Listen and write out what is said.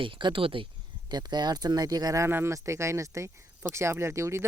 खत होतं आहे, त्यात काय अडचण नाही, ते काय राहणार नसते, काय नसते. पक्षी आपल्याला तेवढी.